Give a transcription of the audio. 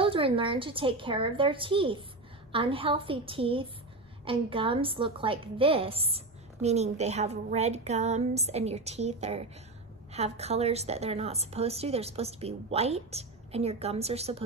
Children learn to take care of their teeth. Unhealthy teeth and gums look like this, meaning they have red gums and your teeth have colors that they're not supposed to. They're supposed to be white and your gums are supposed